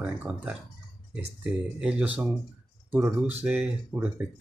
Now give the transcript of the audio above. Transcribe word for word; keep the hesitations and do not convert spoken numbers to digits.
Pueden contar. Este, ellos son puro luces, puro espectáculo.